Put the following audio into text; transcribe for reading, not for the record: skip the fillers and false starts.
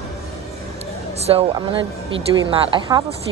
So I'm gonna be doing that. I have a few.